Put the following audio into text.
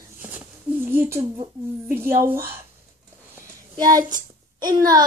YouTube video. Yeah, it's in the.